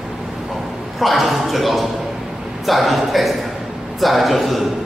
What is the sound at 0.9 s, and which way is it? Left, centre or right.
A man's voice, centre.